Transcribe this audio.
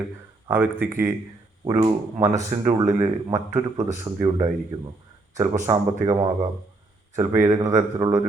ആ വ്യക്തിക്ക് ഒരു മനസ്സിന്റെ ഉള്ളിൽ മറ്റൊരു പ്രതിസന്ധി ഉണ്ടായിരിക്കുന്നു. ചിലപ്പോൾ സാമ്പത്തികമാകാം, ചിലപ്പോൾ ഏതെങ്കിലും തരത്തിലുള്ളൊരു.